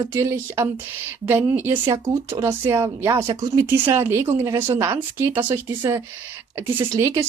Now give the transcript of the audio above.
Natürlich, wenn ihr sehr gut oder sehr, ja, sehr gut mit dieser Legung in Resonanz geht, dass euch dieses.